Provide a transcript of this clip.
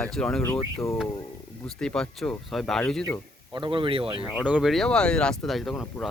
Actually অনেক রোদ, তো বুঝতেই পারছো, সবাই বাইরে হয়েছি তো। অটো করে বেরিয়ে যাবো। অটো করে বেরিয়ে যাবো, আর এই রাস্তা দাঁড়িয়ে তখন পুরো।